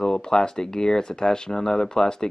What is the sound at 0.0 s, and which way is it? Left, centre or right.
Speech, left.